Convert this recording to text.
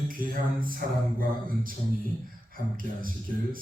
귀한 사랑과 은총이 함께 하시길.